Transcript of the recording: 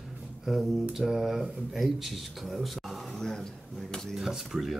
And ages close. Mad magazine. That's brilliant.